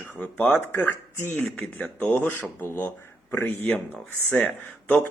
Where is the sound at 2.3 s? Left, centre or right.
Left; by 5.0 s centre.